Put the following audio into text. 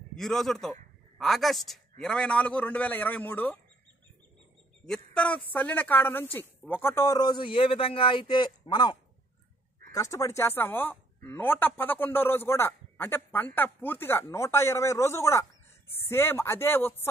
ఈ రోజుతో ఆగస్ట్ 24, 2023 ఇత్తనం చల్లిన కాడ నుంచి ఒకటో రోజు ఏ విధంగా అయితే మనం కష్టపడి చేస్తామో 111వ రోజు కూడా, అంటే పంట పూర్తిగా 120 రోజులు కూడా సేమ్ అదే.